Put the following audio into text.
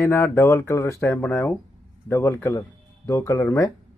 ना double colour stamp बनाया हूँ, डबल कलर, दो कलर में।